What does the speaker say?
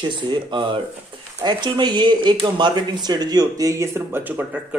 से। एक्चुअल में ये एक मार्केटिंग स्ट्रेटजी होती है, ये सिर्फ बच्चों को अट्रैक्ट।